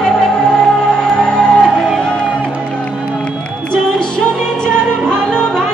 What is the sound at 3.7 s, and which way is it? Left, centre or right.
Music, left.